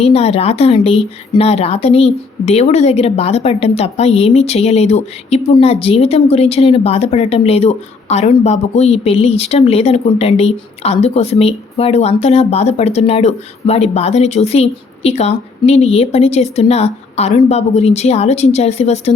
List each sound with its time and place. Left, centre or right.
0.0 s a woman's voice: left